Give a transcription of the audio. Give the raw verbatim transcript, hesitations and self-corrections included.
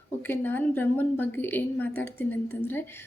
Okay, ನಾನು ಬ್ರಹ್ಮನ ಬಗ್ಗೆ ಏನು ಮಾತಾಡ್ತೀನಿ ಅಂತಂದರೆ.